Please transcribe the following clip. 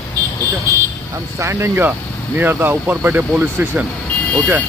Okay, I'm standing near the Upparpet police station. Okay.